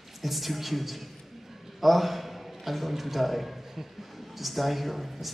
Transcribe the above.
It's too cute. Oh, I'm going to die. Just die here.